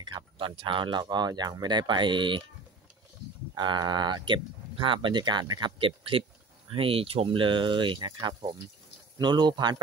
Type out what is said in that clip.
ครับตอนเช้าเราก็ยังไม่ได้ไป เก็บภาพบรรยากาศนะครับ เก็บคลิปให้ชมเลยนะครับผม โนรูผ่าน